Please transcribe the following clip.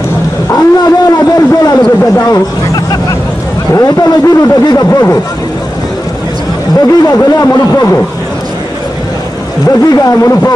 Ana de ana der zol al bi jadau. Ita bi jibu dagiga fogo. Dagiga gele amulu fogo. Dagiga amulu fogo.